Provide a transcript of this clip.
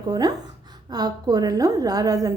కూర ఆకుకూరల్లో రారాజు.